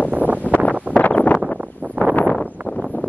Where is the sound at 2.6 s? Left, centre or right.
Right.